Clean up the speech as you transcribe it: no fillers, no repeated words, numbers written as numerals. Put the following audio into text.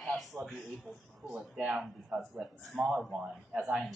Tesla be able to cool it down? Because with a smaller one, as I